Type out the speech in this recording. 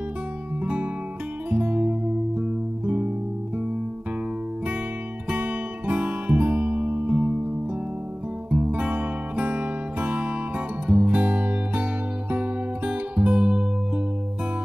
(no speech)